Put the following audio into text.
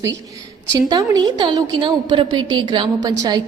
ಚಿಂತಾಮಣಿ ತಾಲೂಕಿನ ಉಪ್ಪರಪೇಟೆ ಗ್ರಾಮ ಪಂಚಾಯಿತಿ.